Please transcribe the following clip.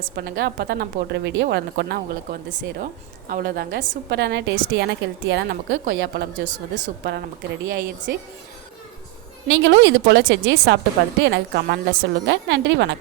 பண்ணுங்கள். அப்போ தான் நான் போடுற வீடியோ உடனுக்குடனே உங்களுக்கு வந்து சேரும். அவ்வளோதாங்க, சூப்பரான டேஸ்டியான ஹெல்த்தியான நமக்கு கொய்யாப்பழம் ஜூஸ் வந்து சூப்பராக நமக்கு ரெடி ஆயிடுச்சு. நீங்களும் இது போல் செஞ்சு சாப்பிட்டு பார்த்துட்டு எனக்கு கமெண்டில் சொல்லுங்கள். நன்றி, வணக்கம்.